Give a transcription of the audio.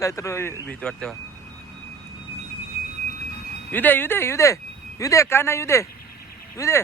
काय तर भीती वाटते बा. येऊ दे, येऊ दे, येऊ दे, येऊ दे, काय नाही, येऊ दे, येऊ दे.